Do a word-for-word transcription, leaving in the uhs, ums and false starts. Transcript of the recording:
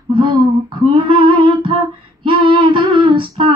वो खून था हिंदुस्तान।